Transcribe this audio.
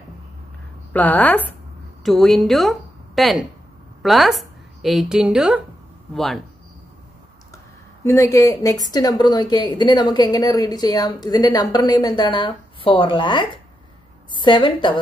Plus 2 into 10 plus 8 into 1. ഇനി നോക്കിയേ, next number നോക്കിയേ. ഇതിനെ നമുക്ക് എങ്ങനെ റീഡ് ചെയ്യാം? ഇതിന്റെ നമ്പർ നെയിം എന്താണ്? 4,07,000.